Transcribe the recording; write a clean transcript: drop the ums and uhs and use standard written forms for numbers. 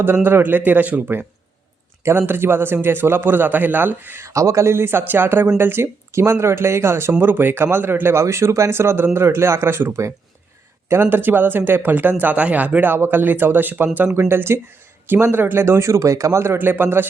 दर भेटले 1300 रुपये. त्यानंतरची बाजार समिती आहे सोलापूर, जात आहे लाल. आवक आलेली 718 क्विंटलची. किमान दर भेटले 1100 रुपये, कमाल दर भेटले 2200 रुपये आणि सर्वात दर भेटले 1100 रुपये. त्यानंतरची बाजार समिती आहे फलटण, जात आहे हायब्रिड. आवक आलेली 1455 क्विंटलची. किमान दर भेटले 200 रुपये, कमाल दर भेटले 1500.